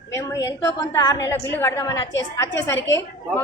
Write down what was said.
మేము ఎంతో కొంత 6 నెలల బిల్లు కడదామని వచ్చేసరికి.